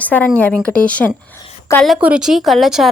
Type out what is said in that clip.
Saranya Venkatesan. Kallakurichi.